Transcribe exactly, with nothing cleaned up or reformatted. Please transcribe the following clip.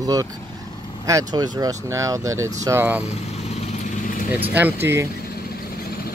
Look at Toys R Us now that it's um it's empty.